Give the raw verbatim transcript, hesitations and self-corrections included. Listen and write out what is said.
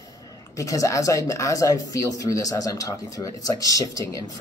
Because as I, as I feel through this, as I'm talking through it, it's like shifting in front.